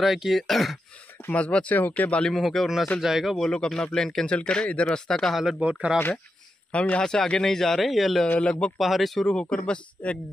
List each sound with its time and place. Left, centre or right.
0.0 s speech: centre
1.3 s speech: left
2.2 s speech: centre
3.0 s speech: centre
3.5 s speech: centre
5.3 s speech: centre
5.6 s speech: right
6.7 s speech: left; by 8.3 s centre
8.4 s speech: left
8.7 s speech: centre
9.3 s speech: left
10.0 s speech: left